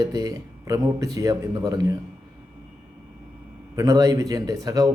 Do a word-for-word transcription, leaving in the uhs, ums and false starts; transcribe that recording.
Promote ചെയ്യാം എന്ന് പറഞ്ഞ് പിണറായി വിജയന്റെ സഖാവ്.